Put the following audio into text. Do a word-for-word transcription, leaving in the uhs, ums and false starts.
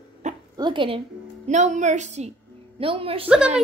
Look at him. No mercy. No mercy. Look at my.